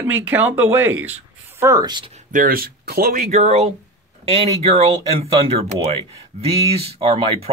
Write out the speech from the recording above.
Let me count the ways. First, there's Chloe Girl, Annie Girl, and Thunderboy. These are my